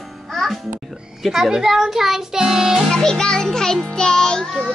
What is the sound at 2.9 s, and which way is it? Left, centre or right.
Music, centre.